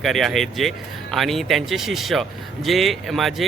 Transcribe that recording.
आहेत जे आणि त्यांचे शिष्य जे माझे.